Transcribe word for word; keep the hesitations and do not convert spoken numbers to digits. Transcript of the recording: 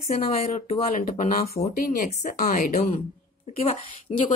என்ன ஆயிரும்? டூவால் இன்ட்டு பண்ணால் ஃபோர்டீன் எக்ஸ் ஆகிடும். ஓகேவா? இங்கே.